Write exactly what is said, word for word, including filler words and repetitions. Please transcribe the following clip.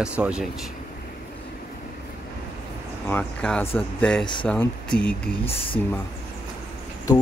Olha só, gente. Uma casa dessa antiguíssima.